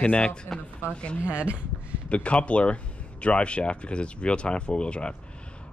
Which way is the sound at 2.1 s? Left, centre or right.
Left.